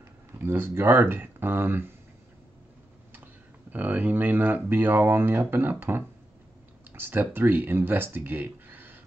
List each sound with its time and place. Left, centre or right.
0.4 s speech: right
3.7 s speech: right